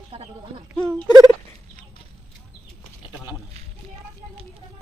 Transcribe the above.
একটা ভাঙা মনে হয়।